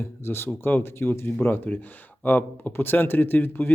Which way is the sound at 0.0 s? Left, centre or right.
Left.